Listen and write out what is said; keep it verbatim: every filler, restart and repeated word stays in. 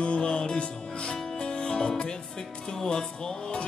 Aura des anges en perfecto à franges.